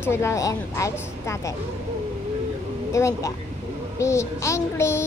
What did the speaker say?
Too low and I started doing that, being angry.